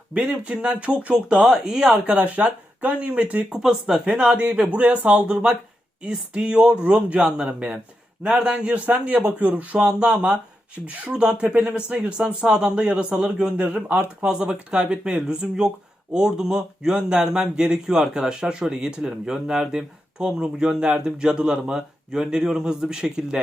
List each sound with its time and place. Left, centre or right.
0.1 s speech: right
2.1 s speech: right
3.5 s speech: centre
4.0 s speech: right
7.2 s speech: centre
7.4 s speech: right
8.2 s speech: right
14.3 s speech: centre